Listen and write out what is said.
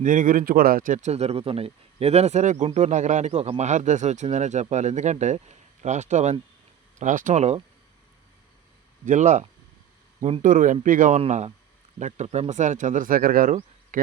దీని గురించి కూడా చర్చలు జరుగుతున్నాయి. ఏదైనా సరే గుంటూరు నగరానికి ఒక మహర్దశ వచ్చిందనే చెప్పాలి. ఎందుకంటే రాష్ట్రంలో జిల్లా గుంటూరు ఎంపీగా ఉన్న డాక్టర్ పెమ్మసాని చంద్రశేఖర్ గారు.